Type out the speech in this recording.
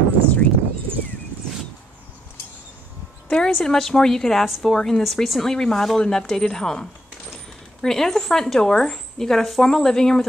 From the street. There isn't much more you could ask for in this recently remodeled and updated home. We're going to enter the front door. You've got a formal living room with